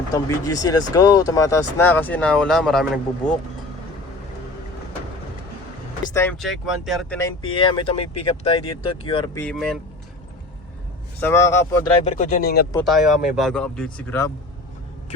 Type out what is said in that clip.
Itong BGC, let's go. Tumataas na kasi nawala, marami nagbubook. This time check, 1:39 PM. Ito, may pick up tayo dito, QR payment. Sa mga kapwa driver ko dyan, ingat po tayo ha. May bagong update si Grab.